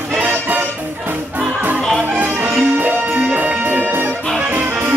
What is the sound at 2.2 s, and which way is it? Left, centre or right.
Music, right.